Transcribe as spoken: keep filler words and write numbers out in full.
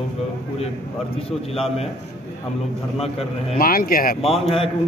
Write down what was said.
पूरे अड़तीसों जिला में हम लोग धरना कर रहे हैं। मांग क्या है? मांग है कि।